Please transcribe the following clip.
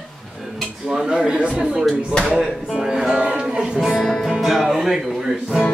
You want another hit before you play it? No, it'll make it worse.